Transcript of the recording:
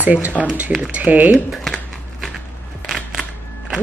Set onto the tape.